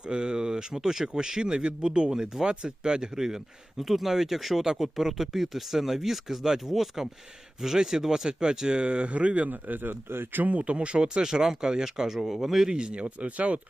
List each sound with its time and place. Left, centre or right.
0.0 s speech: right
9.5 s speech: right
10.4 s speech: right
10.8 s speech: right
11.2 s speech: centre
12.7 s speech: right